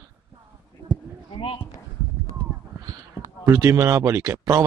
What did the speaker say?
Blue Team Napoli che prova.